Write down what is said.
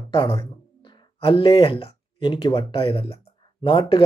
വട്ടാണോ എന്ന്. അല്ലേ അല്ല, എനിക്ക് വട്ടായതല്ല. നാട്ടുകാർ.